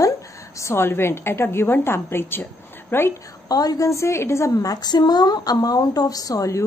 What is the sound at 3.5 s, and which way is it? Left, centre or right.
A woman's voice, left.